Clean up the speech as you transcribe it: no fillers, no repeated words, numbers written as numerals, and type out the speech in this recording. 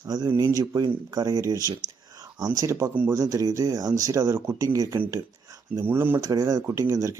அது நீஞ்சி போய் கரையேறிடுச்சு. அந்த சைடு பார்க்கும்போது தான் தெரியுது, அந்த சைடு அதோட குட்டிங்க இருக்குன்ட்டு. அந்த முள்ளு மரத்துக்கு அடியில் அது குட்டிங்க இருந்திருக்கு.